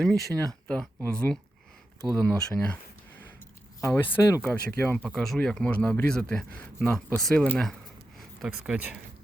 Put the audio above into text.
Заміщення та лозу плодоношення. А ось цей рукавчик я вам покажу, як можна обрізати на посилене, так сказати.